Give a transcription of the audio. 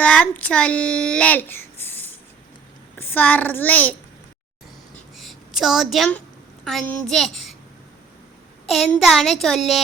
ചൊല്ലൽ ഫർള്. ചോദ്യം 5. എന്താണ് ചൊല്ലേണ്ടത്?